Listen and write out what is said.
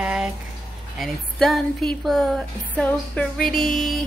And it's done, people. It's so pretty.